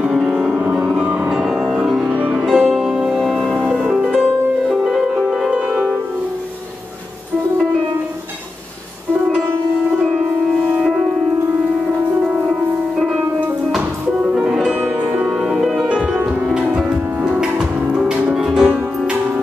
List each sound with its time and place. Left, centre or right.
0.0 s music: centre
2.1 s music: centre
2.5 s music: centre
3.7 s music: centre
14.3 s music: centre